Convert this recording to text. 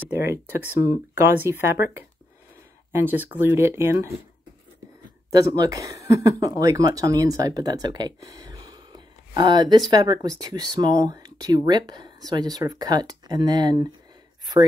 There, I took some gauzy fabric and just glued it in. Doesn't look like much on the inside, but that's okay. This fabric was too small to rip, so I just sort of cut and then